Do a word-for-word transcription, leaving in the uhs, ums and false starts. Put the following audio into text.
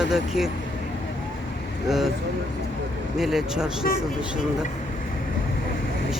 Buradaki e, Mele Çarşısı dışında bir